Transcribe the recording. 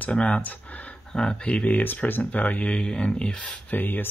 Amount, PV is present value, and FV is